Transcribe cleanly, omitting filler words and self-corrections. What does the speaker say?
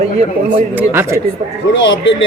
আছে। কোনো আপডেট।